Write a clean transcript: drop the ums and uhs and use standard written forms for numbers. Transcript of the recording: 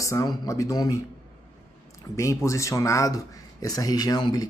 O abdômen bem posicionado, essa região umbilical.